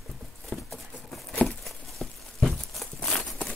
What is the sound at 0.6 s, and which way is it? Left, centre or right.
Patter, centre.